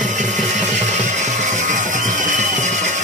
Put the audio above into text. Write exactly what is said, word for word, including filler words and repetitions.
(no speech)